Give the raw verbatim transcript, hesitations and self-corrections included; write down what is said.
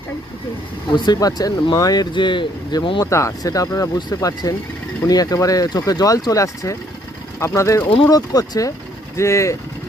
বুঝতেই পারছেন মায়ের যে যে মমতা, সেটা আপনারা বুঝতে পারছেন। উনি একেবারে চোখে জল চলে আসছে। আপনাদের অনুরোধ করছে যে।